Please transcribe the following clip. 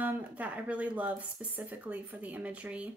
that I really love specifically for the imagery.